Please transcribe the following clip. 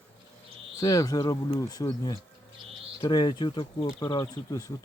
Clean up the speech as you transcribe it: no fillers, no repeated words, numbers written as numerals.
Це я вже роблю сьогодні третю таку операцію. Тобто.